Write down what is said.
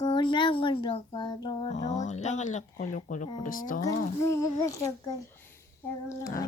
어, 라글락 꼬록꼬록 그랬어.